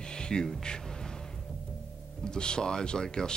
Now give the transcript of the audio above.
Huge. The size, I guess,